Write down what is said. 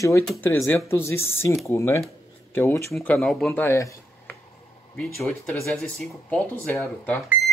28305, né? Que é o último canal banda F. 28305.0, tá?